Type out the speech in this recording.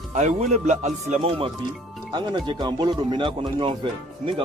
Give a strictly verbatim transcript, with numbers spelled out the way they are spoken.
A ye wele bila alisilamɛw ma bi, an kana jɛ k'an bolo don minɛn kɔnɔ ɲɔgɔn fɛ ni ka.